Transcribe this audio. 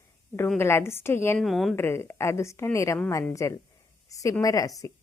இன்று உங்கள் அதிர்ஷ்ட எண் 3, அதிர்ஷ்ட நிறம் மஞ்சள். சிம்மராசி.